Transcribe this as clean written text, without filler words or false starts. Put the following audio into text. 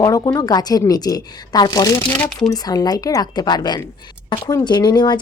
বড় কোনো গাছের নিচে। তারপরে আপনারা ফুল সানলাইটে রাখতে পারবেন। এখন জেনে নেওয়া।